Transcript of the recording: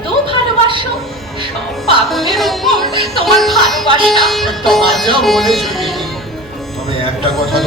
ভালোবাসো, সব পাগলের ওপর তোমার ভালোবাসা। তা যা বলেছো দিদি, তবে একটা কথা।